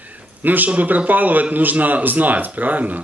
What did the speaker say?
Ну и чтобы пропалывать, нужно знать, правильно?